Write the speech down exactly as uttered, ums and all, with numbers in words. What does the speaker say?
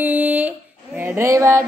Driver.